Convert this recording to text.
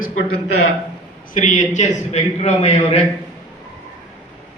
ಕೊಟ್ಟಂತ ಶ್ರೀ ಎಚ್.ಎಸ್. ವೆಂಕಟರಾಮಯ್ಯ ಅವರೇ.